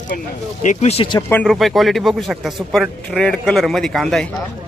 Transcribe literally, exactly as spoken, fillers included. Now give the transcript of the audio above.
एकवीसशे छप्पन रुपये. क्वालिटी बघू शकता, super red colour मध्ये कांदा आहे.